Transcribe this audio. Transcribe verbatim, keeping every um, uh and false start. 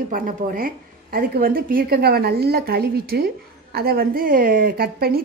பண்ண போகிறேன். அதுக்கு வந்து பீர்க்கங்காவை நல்லா கழுவிட்டு அதை வந்து கட் பண்ணி.